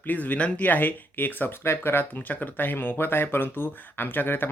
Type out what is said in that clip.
Please विनंती आहे की एक सबस्क्राईब करा. तुमच्याकरता हे मोफत आहे, परंतु आमच्याकरिता.